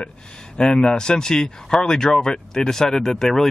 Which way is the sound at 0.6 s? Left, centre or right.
Centre.